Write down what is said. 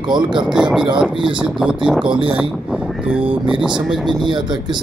Call करते हैं। अभी रात भी ऐसे 2-3 कॉलें आई तो मेरी समझ में नहीं आता किस।